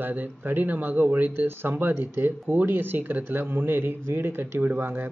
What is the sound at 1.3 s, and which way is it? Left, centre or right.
Speech, right.